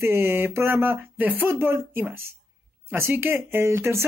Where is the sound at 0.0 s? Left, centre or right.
Right.